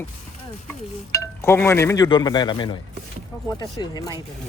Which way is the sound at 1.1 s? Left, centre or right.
Centre.